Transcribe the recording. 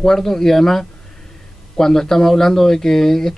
Acuerdo, y además cuando estamos hablando de que esto